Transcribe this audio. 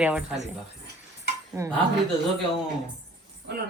આવડતી ખાલી ભાખરી. ભાખરી તો જો કે હું. ઓલો.